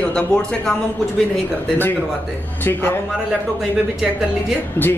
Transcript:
होता, बोर्ड से काम हम कुछ भी नहीं करते ना करवाते। ठीक है। आप हमारा लैपटॉप कहीं पे भी चेक कर लीजिए। जी।